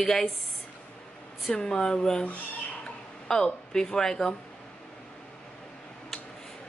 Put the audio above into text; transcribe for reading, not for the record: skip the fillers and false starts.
You guys tomorrow. Oh, before I go.